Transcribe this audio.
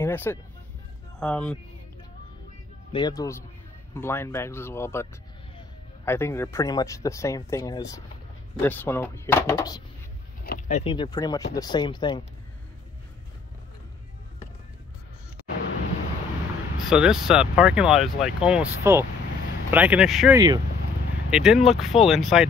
And that's it. They have those blind bags as well, but I think they're pretty much the same thing as this one over here. Whoops. I think they're pretty much the same thing. So this parking lot is like almost full, but I can assure you, it didn't look full inside.